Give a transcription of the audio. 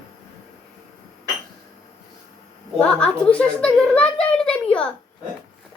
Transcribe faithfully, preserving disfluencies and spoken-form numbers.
La altmış yaşında karılar da öyle demiyor. He?